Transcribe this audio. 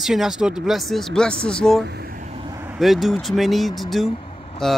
And ask Lord to bless this. Bless this, Lord. Let it do what you may need to do.